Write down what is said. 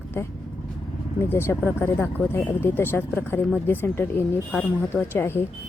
मी जशा प्रकारे दाखवत आहे अगदी तशाच प्रकारे मध्य सेंटर येणे फार महत्त्वाचे आहे.